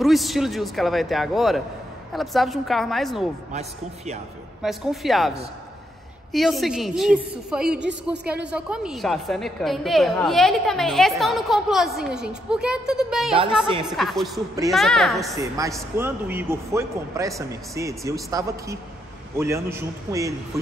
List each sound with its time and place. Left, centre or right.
0.0 s a woman's voice: centre
3.5 s a man's voice: right
4.6 s a woman's voice: centre
6.3 s a woman's voice: centre
15.3 s speech: centre